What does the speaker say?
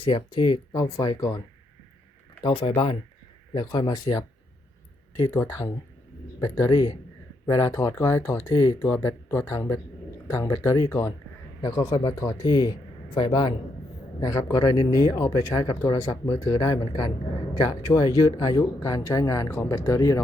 สียบที่เต้าไฟก่อน เต้าไฟบ้าน แล้วค่อยมาเสียบ ที่ตัวถัง แบตเตอรี่ เวลาถอดก็ให้ถอดที่ตัวถังแบตเตอรี่ก่อน แล้วก็ค่อยมาถอดที่ไฟบ้าน นะครับ กรณีนี้เอาไปใช้กับโทรศัพท์มือถือได้เหมือนกัน จะช่วยยืดอายุการใช้งานของแบตเตอรี่เรา